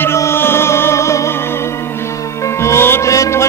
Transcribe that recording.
Poteto.